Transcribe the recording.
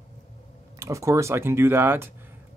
Of course, I can do that.